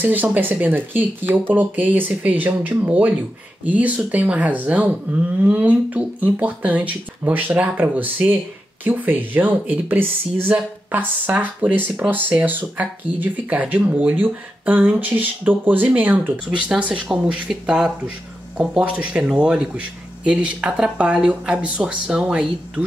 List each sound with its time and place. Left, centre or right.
0.0 s speech: right